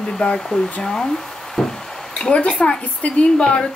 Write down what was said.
Biber koyacağım. Bu arada sen istediğin baharatı